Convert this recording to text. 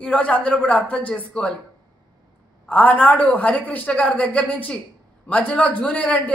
ఈరోజు అందరూ కూడా అర్థం చేసుకోవాలి. ఆనాడు హరికృష్ణ గారి దగ్గర నుంచి మధ్యలో జూనియర్.